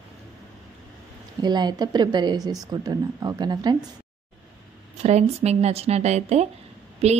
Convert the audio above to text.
ఇలా అయితే ప్రిపేర్ చేసేసుకుంటున్నాను. ఓకేనా ఫ్రెండ్స్? మీకు నచ్చినట్టయితే ప్లీజ్.